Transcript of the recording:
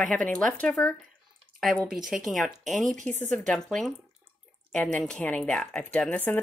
I have any leftover, I will be taking out any pieces of dumpling and then canning that. I've done this in the